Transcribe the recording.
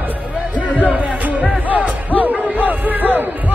Hands up! Hands up! New York City!